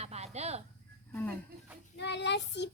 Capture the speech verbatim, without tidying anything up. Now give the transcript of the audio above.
บาทเด้อ อันนั้น หน่วยละสิบ.